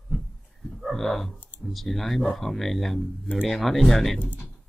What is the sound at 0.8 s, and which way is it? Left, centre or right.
Speech, centre.